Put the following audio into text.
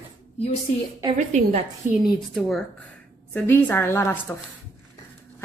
You see everything that he needs to work. So these are a lot of stuff.